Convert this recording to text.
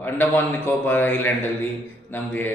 ಅಂಡಮಾನ್ ನಿಕೋಬಾರ್ ಐಲ್ಯಾಂಡಲ್ಲಿ ನಮಗೆ.